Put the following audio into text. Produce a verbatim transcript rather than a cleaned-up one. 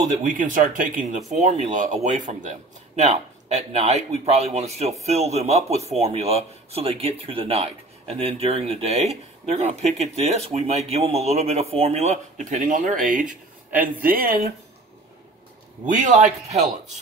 That we can start taking the formula away from them. Now, at night, we probably want to still fill them up with formula so they get through the night. And then during the day, they're gonna pick at this. We may give them a little bit of formula, depending on their age. And then we like pellets.